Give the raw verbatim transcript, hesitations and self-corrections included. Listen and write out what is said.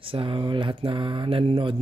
Sa lahat na nanonood.